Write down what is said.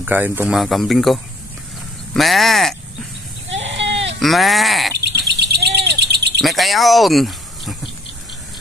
Kain tong mga kambing ko. Me! Me! Me kayon!